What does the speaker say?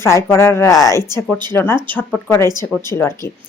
Fry করার ইচ্ছা করছিল না, ছটপট করার ইচ্ছা করছিল আর কি।